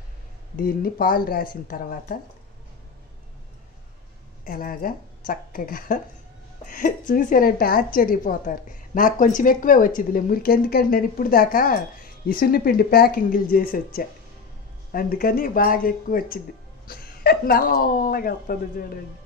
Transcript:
దీన్ని పాలు రాసిన తర్వాత ఎలాగా చక్కగా చూసారంటే ఆశ్చర్యపోతారు. నాకు కొంచెం ఎక్కువే వచ్చిందిలే మురికి, ఎందుకంటే నేను ఇప్పుడు దాకా ఈ సున్నిపిండి ప్యాకింగ్లు చేసి వచ్చా, అందుకని బాగా ఎక్కువ వచ్చింది. నల్లగా వస్తుంది చూడండి.